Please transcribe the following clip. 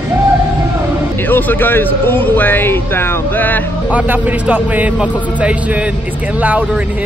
It also goes all the way down there. I've now finished up with my consultation. It's getting louder in here.